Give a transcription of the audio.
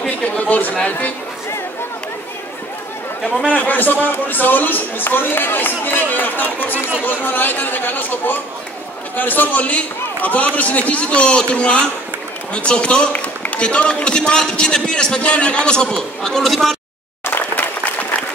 Και που δεν μπόρεσε να έρθει. Και από μένα ευχαριστώ πάρα πολύ σε όλους. Με συγχωρείτε για τα εισιτήρια και για αυτά που κόψαμε στον κόσμο, αλλά ήταν για καλό σκοπό. Ευχαριστώ πολύ. Από αύριο συνεχίζει το τουρνουά με τους 8 και τώρα ακολουθεί πάρτι. Πιείτε μπύρες, παιδιά, είναι για καλό σκοπό. Ακολουθεί πάρτι.